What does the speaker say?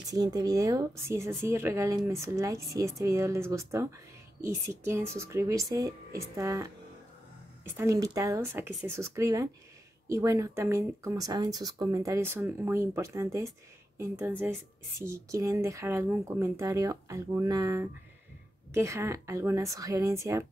Siguiente video. Si es así, regálenme su like si este video les gustó y si quieren suscribirse, están invitados a que se suscriban. Y bueno, también, como saben, sus comentarios son muy importantes. Entonces, si quieren dejar algún comentario, alguna queja, alguna sugerencia,